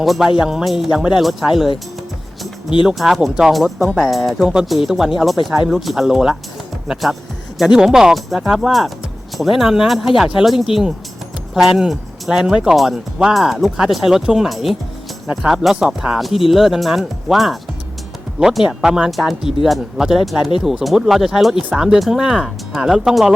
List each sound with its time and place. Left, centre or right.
0.0 s speech: centre
2.8 s speech: centre